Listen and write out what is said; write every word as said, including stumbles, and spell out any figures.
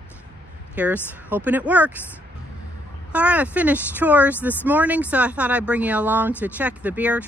Here's hoping it works. All right, I finished chores this morning, so I thought I'd bring you along to check the beer.